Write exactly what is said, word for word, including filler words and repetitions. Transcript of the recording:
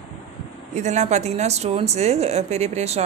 இதெல்லாம் பார்த்தீங்கன்னா ஸ்டோன்ஸு பெரிய பெரிய ஷாப்.